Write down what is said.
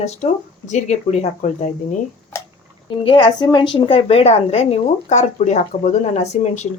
ಅಷ್ಟು ಜೀರಿಗೆ ಪುಡಿ ಹಾಕ್ಕೊಳ್ತಾ ಇದ್ದೀನಿ. ನಿಮಗೆ ಹಸಿಮೆಣ್ಸಿನ್ಕಾಯಿ ಬೇಡ ಅಂದರೆ ನೀವು ಖಾರದ ಪುಡಿ ಹಾಕ್ಕೋಬೋದು. ನಾನು ಹಸಿಮೆಣ್ಸಿನ್ಕಾಯಿ.